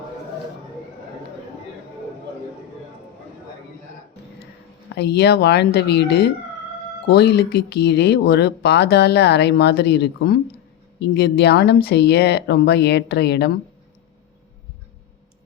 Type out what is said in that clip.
ஐயா வாழ்ந்த வீடு கோயிலுக்கு கீழே ஒரு பாதாள அறை மாதிரி இருக்கும். இங்கு தியானம் செய்ய ரொம்ப ஏற்ற இடம்.